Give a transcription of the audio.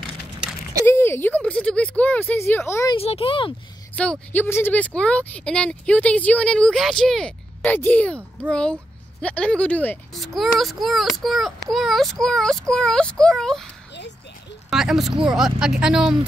You can pretend to be a squirrel since you're orange like him. So you pretend to be a squirrel, and then he will think it's you, and then we'll catch it. Good idea, bro. Let me go do it. Squirrel, squirrel, squirrel, squirrel, squirrel, squirrel, squirrel. Yes, Daddy. I'm a squirrel. I know I'm.